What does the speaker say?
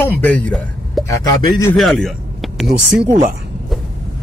Pitombeira. Acabei de ver ali, ó, no singular.